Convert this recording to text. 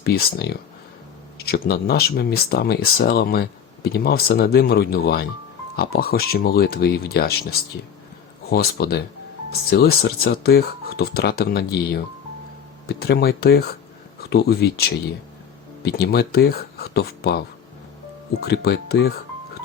Піснею, щоб над нашими містами і селами піднімався не дим руйнувань, а пахощі молитви і вдячності. Господи, зціли серця тих, хто втратив надію, підтримай тих, хто у відчаї, підніми тих, хто впав, укріпи тих,